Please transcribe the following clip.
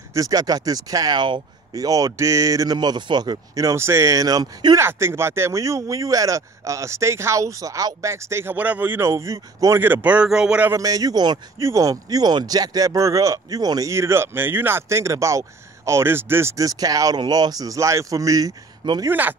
This guy got this cow, he all dead in the motherfucker. You know what I'm saying? You're not thinking about that. When you at a steakhouse or Outback Steakhouse, whatever, you know, if you going to get a burger or whatever, man, you going to jack that burger up. You going to eat it up, man. You're not thinking about, oh, this cow done lost his life for me. No, you're not.